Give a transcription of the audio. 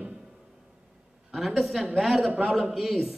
And understand where the problem is.